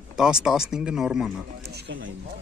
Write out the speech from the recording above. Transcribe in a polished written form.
10-15-ը նորմալ է։